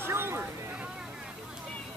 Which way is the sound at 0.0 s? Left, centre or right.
Right.